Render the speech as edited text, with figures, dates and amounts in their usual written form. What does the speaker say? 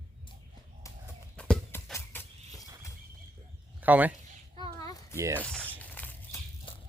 เข้าไหม เข้าครับ Yes.